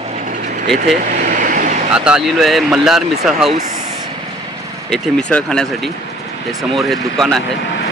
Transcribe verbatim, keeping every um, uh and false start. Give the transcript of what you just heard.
येथे आता आलेलो आहे मल्हार मिसळ हाऊस येथे मिसळ खाण्यासाठी. हे समोर हे दुकान आहे.